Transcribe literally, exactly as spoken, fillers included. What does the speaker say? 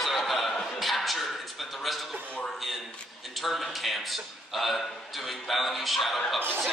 Uh, captured and spent the rest of the war in internment camps uh, doing Balinese shadow puppets.